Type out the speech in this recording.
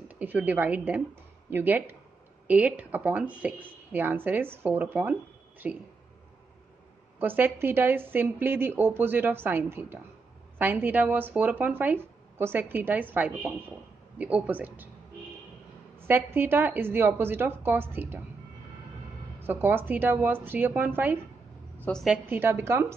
If you divide them, you get 8 upon 6. The answer is 4 upon 3. Cosec theta is simply the opposite of sine theta. Sine theta was 4 upon 5, cosec theta is 5 upon 4, the opposite. Sec theta is the opposite of cos theta. So cos theta was 3 upon 5, so sec theta becomes